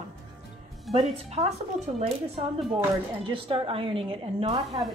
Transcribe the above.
But it's possible to lay this on the board and just start ironing it and not have it.